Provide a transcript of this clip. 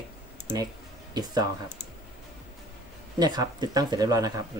Next Install ครับ เนี่ยครับ ติดตั้งเสร็จเรียบร้อยนะครับ